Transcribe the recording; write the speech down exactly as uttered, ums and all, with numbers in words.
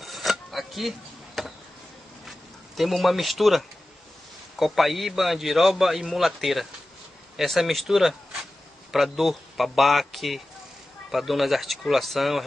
Aqui temos uma mistura copaíba, andiroba e mulateira. Essa mistura para dor, para baque, para dor nas articulações.